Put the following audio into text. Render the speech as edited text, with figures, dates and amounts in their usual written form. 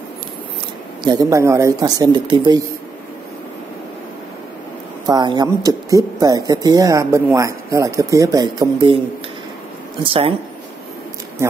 Và chúng ta ngồi đây chúng ta xem được tivi và ngắm trực tiếp về cái phía bên ngoài, đó là cái phía về công viên ánh sáng.